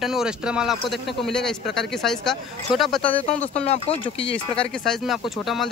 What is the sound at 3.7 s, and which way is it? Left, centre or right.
Speech, left.